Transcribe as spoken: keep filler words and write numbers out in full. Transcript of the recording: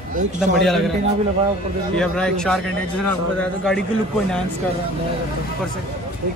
एकदम बढ़िया लग रहा है। भी लगाया ऊपर। ये अपना एक शार्क एंटीना जिसने आपको बताया था, गाड़ी के लुक को एनहांस कर रहा है ऊपर से।